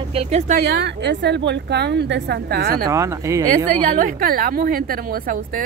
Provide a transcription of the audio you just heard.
Aquel que está allá es el volcán de Santa Ana. Ese ya lo escalamos, gente hermosa. Ustedes.